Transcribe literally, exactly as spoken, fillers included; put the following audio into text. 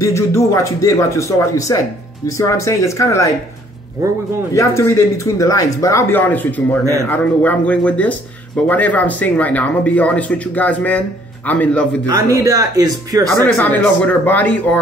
Did you do what you did, what you saw, what you said? You see what I'm saying? It's kind of like, Where are we going? You have to read in between the lines. But I'll be honest with you, Mark, man. I don't know where I'm going with this, but whatever I'm saying right now, I'm gonna be honest with you guys, man. I'm in love with this girl. Anita is pure I don't know if I'm in love with her body or